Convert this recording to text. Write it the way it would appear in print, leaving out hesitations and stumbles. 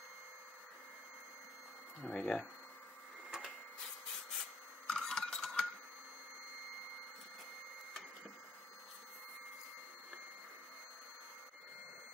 There we go.